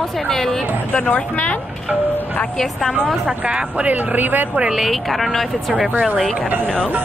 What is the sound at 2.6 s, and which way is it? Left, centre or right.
Speech, centre.